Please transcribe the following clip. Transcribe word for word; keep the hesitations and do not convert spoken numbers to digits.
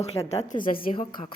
Доглядати за зігокактусом.